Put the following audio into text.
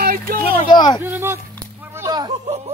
Live or die! Get him up! Live or die!